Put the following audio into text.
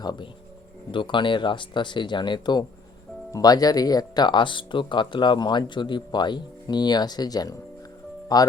হবে। দোকানের রাস্তা সে জানে তো। বাজারে একটা আস্ত কাতলা মাছ যদি পাই নিয়ে আসে যেন। আর।